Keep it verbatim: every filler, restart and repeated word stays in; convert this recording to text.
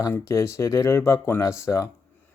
함께 세례를 받고 나서.